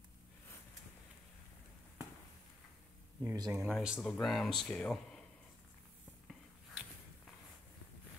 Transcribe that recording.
Using a nice little gram scale.